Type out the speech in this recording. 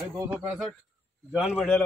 265 जान बढ़िया।